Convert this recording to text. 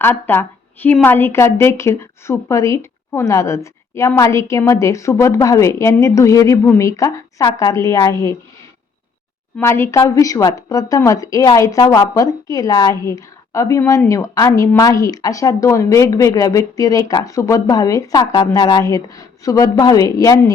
आता ही मालिका देखील सुपरहिट होणारच. या मालिकेमध्ये सुबोध भावे यांनी दुहेरी भूमिका साकारली आहे. मालिका विश्वात प्रथमच AIचा वापर केला आहे. अभिमन्यू आणि माही अशा दोन वेगवेगळ्या व्यक्तिरेखा सुबोध भावे साकारणार आहेत. सुबोध भावे यांनी.